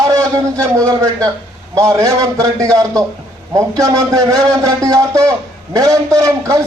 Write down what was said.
రోజు నుంచే మొదలుపెట్టిన మా రేవంత్ రెడ్డి గారితో, ముఖ్యమంత్రి రేవంత్ రెడ్డి గారితో నిరంతరం కలిసి.